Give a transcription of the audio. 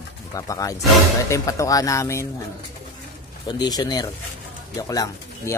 Ipapakain sa. So, ito yung patuka namin. Conditioner. Joke lang. Hindi.